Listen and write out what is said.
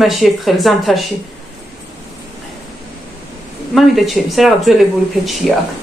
მაშინ ერთხელ ზამთარში. მამიდა ჩემის რაღაც ძველებური ფეჩია აქვს.